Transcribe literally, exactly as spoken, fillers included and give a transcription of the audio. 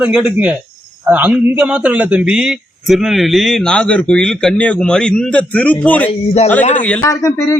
கேட்டுக்குங்க. அது அங்க மாத்திரம் இல்ல தம்பி, திருநெல்வேலி, நாகர்கோயில், கன்னியாகுமரி, இந்த திருப்பூர் இதெல்லாம் கேட்டுங்க. எல்லாருக்கும் தெரியும்.